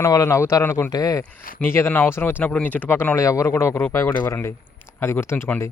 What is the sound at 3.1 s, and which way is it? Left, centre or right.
Speech, left.